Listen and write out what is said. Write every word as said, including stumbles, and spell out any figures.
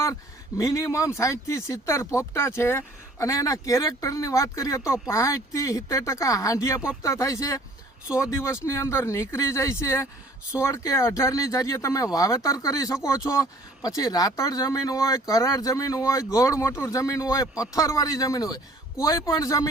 Minimum સાઠથી સિત્તેર પોપટા છે અને એના કેરેક્ટરની વાત કરીએ તો પાંચથી સિત્તેર ટકા હાંડિયા પોપટા થાય છે. સો દિવસની અંદર નીકળી જાય છે. સોળ કે અઢારની જરીએ તમે વાવેતર કરી શકો છો. પછી રાતળ જમીન હોય, કરાર જમીન હોય, ગોળ મોટું જમીન હોય, પથ્થરવાળી જમીન હોય, કોઈ પણ જમીન.